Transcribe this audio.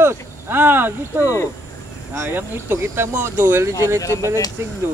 Ah, gitu. Nah, yang itu kita mau tuh agility balancing tuh.